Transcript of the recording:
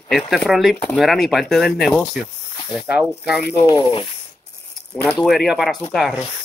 Este front lip no era ni parte del negocio. Él estaba buscando una tubería para su carro.